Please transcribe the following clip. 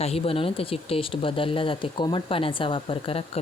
काही बनवलं त्याची टेस्ट बदलल्या जाते. कोमट पाण्याचा वापर करा.